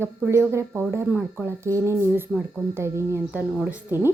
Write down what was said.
Puliyogare powder ಮಾಡ್ಕೊಳ್ಳೋಕೆ ಏನೇನು use ಮಾಡ್ಕೊತಾ ಇದ್ದೀನಿ ಅಂತ ನೋಡಿಸ್ತೀನಿ.